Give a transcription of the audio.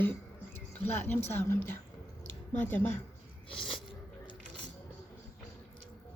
ธุระยามเช้านำจ้ะ มาจ้ะมา